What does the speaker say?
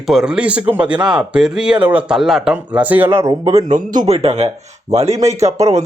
இப்போ ரிலீஸுக்கும் பார்த்தீங்கன்னா பெரிய அளவில் தள்ளாட்டம், ரசிகர்கள்லாம் ரொம்பவே நொந்து போயிட்டாங்க. வலிமைக்கு அப்புறம் வந்து.